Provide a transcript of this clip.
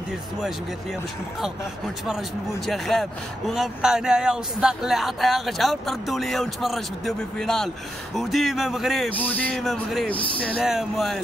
ديال الزواج وقالت لي باش نبقى ونتفرج في المنتخب وغنبقى هنايا، والصداق اللي عطيها غتعاود تردوا ليا ونتفرج في ال demi-finale. وديما مغرب وديما مغرب. السلام.